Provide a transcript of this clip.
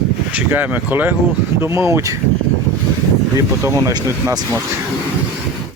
Чекаєме колегу, домиють і потім начнуть нас мити.